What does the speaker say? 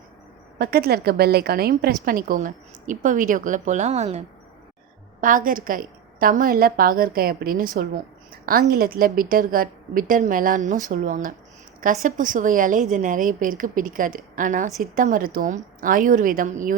பக்கத்தில் இருக்க பெல் ஐக்கானையும் ப்ரெஸ் பண்ணிக்கோங்க. இப்போ வீடியோக்குள்ளே போகலாம் வாங்க. பாகற்காய், தமிழில் பாகற்காய் அப்படின்னு சொல்லுவோம். ஆங்கிலத்தில் bitter card, bitter மெலான்னு சொல்லுவாங்க. கசப்பு சுவையாலே இது நிறைய பேருக்கு பிடிக்காது. ஆனால் சித்த மருத்துவம், ஆயுர்வேதம்,